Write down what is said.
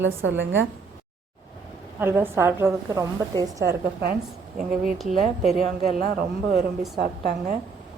சொல்லுங்கள். அல்வா சாப்பிட்றதுக்கு ரொம்ப டேஸ்ட்டாக இருக்குது ஃப்ரெண்ட்ஸ். எங்கள் வீட்டில் பெரியவங்க எல்லாம் ரொம்ப விரும்பி சாப்பிட்டாங்க.